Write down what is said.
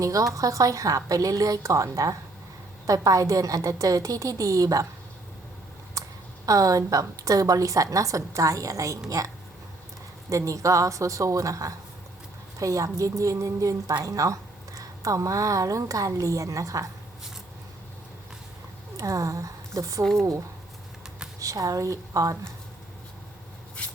นี้ก็ค่อยๆหาไปเรื่อยๆก่อนนะ ไปปลายเดือนอาจจะเจอที่ที่ดีแบบ เออแบบเจอบริษัทน่าสนใจอะไรอย่างเงี้ย เดือนนี้ก็สู้ๆนะคะ พยายามยื่นยื่นยื่นยื่นไปเนาะ ต่อมาเรื่องการเรียนนะคะThe Fool Chariot.